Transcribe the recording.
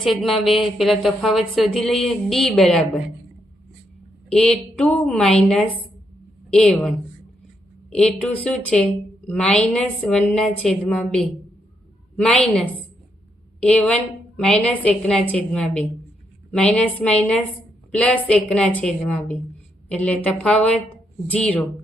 છેદમાં બે. પેલા તફાવત શોધી લઈએ. ડી બરાબર a two minus a one. A two શું છે? માઇનસ વનના છેદમાં બે માઇનસ એ વન માઇનસ એકના છેદમાં બે, minus minus plus એકના છેદમાં બે, એટલે તફાવત જીરો.